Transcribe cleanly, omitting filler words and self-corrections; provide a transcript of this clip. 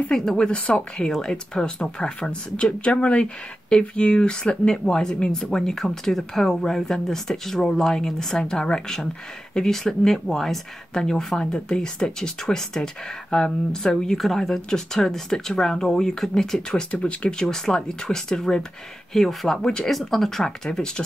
I think that with a sock heel, it's personal preference. Generally, if you slip knitwise, it means that when you come to do the purl row, then the stitches are all lying in the same direction. If you slip knitwise, then you'll find that the stitch is twisted. So you can either just turn the stitch around, or you could knit it twisted, which gives you a slightly twisted rib heel flap, which isn't unattractive.